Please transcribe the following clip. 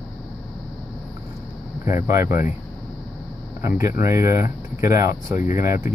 Okay, bye, buddy. I'm getting ready to get out, so you're going to have to